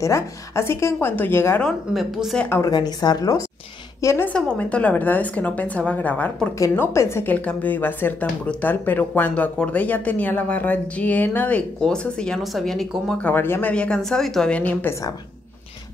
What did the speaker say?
Así que en cuanto llegaron me puse a organizarlos. Y en ese momento la verdad es que no pensaba grabar porque no pensé que el cambio iba a ser tan brutal, pero cuando acordé ya tenía la barra llena de cosas y ya no sabía ni cómo acabar, ya me había cansado y todavía ni empezaba.